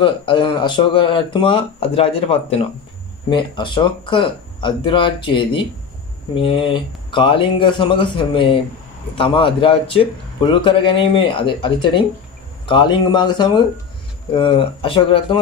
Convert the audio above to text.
අශෝක රජතුමා අධිරාජ්‍යයට පත් වෙනවා. මේ අශෝක අධිරාජ්‍යයේදී මේ කාලිංග සමග මේ තමා අධිරාජ්‍ය පුළුල් කර ගැනීමේ අදිටනින් කාලිංග මාග සමග අශෝක රජතුමා.